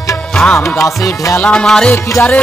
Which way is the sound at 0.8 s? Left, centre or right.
Left.